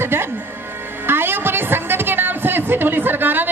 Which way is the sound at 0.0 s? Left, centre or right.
Right.